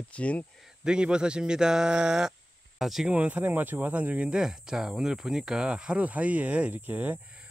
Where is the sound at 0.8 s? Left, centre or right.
Centre.